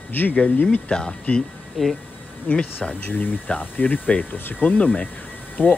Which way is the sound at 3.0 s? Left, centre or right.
Left.